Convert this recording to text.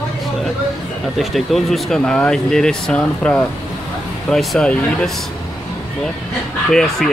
Certo? Já testei todos os canais, endereçando para as saídas, né? PFL.